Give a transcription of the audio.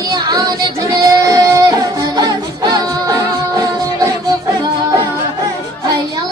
يعاندني. أنا المختار، أنا المختار، هيا.